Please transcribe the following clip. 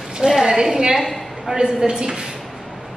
So yeah. Ready here? Or is it a thief?